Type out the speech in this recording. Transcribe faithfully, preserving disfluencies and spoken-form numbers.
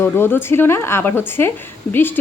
রোদও ছিল না, আবার হচ্ছে বৃষ্টি।